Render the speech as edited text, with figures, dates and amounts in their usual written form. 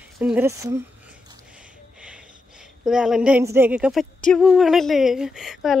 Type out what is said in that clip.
എന്ത് രസം. വാലന്റൈൻസ് ഡേക്കൊക്കെ പറ്റിയ പൂവാണല്ലേ.